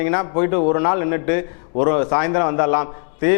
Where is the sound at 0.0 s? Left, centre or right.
Left.